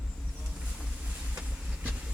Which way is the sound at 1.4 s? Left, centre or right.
Right.